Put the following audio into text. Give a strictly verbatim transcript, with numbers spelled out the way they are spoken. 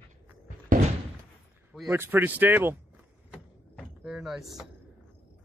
Oh, yeah. Looks pretty stable. Very nice.